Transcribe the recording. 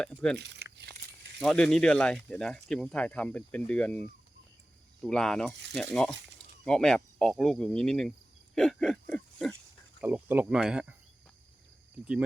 เพื่อน เงาะเดือนนี้เดือนอะไรเดี๋ยวนะที่ผมถ่ายทำเป็นเดือน ตุลาเนาะเนี่ยเงาะแอบออกลูกอยู่อย่างนี้นิดนึง ตลกตลกหน่อยฮะ จริงๆ